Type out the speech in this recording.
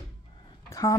Calm.